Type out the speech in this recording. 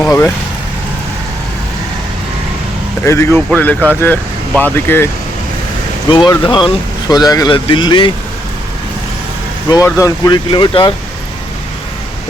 হবে। এদিকে উপরে লেখা আছে বাঁদিকে গোবর্ধন, সোজা গেলে দিল্লি। গোবর্ধন 20 কিলোমিটার।